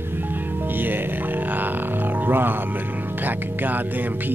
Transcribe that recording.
Yeah, I rhyme and pack a goddamn piece.